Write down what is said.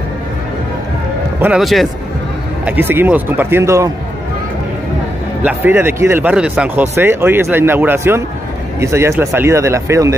Buenas noches. Aquí seguimos compartiendo la feria de aquí del barrio de San José. Hoy es la inauguración y esa ya es la salida de la feria donde